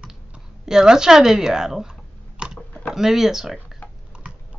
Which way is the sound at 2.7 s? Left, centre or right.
Centre.